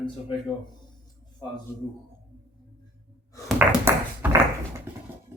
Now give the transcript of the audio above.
Końcowego fazu ruchu.